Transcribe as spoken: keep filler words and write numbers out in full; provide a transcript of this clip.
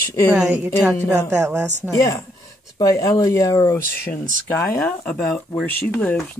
In, Right, you talked about in, uh, that last night. Yeah, it's by Ella Yaroshinskaya about where she lived.